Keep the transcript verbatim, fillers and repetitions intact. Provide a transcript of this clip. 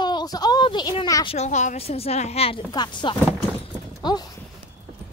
So all the international harvesters that I had got stuck. Oh.